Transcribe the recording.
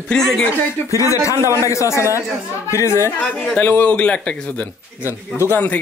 ফ্রিজে কি, ফ্রিজে ঠান্ডা মান্ডা কিছু আছে না ফ্রিজে? তাহলে ওগুলো একটা কিছু দেন, যান দোকান থেকে।